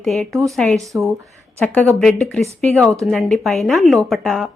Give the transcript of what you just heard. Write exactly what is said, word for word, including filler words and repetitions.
Two sides చక్కగా bread క్రిస్పీగా అవుతుందండి, పైన లోపట.